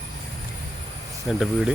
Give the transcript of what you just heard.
എന്റെ വീട്.